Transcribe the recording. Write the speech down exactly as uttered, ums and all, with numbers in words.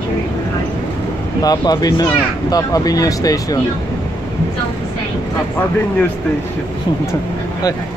Taft Avenue, Taft Avenue Station. Taft Avenue Station. Ay.